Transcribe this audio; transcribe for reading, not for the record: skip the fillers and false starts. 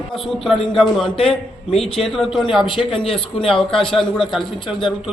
సూత్రలింగమును అంటే మీ చేతులతోని అభిషేకం చేసుకునే అవకాశాన్ని కూడా కల్పించడం జరుగుతుంది.